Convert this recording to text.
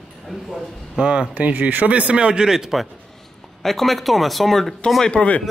Aí não pode. Ah, entendi. Deixa eu ver esse mel direito, pai. Aí como é que toma? É só morder. Toma aí pra ver.